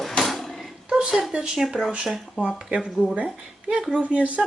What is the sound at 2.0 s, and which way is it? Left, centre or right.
Cutlery, centre.